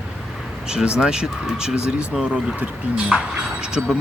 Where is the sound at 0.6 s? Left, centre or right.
Centre.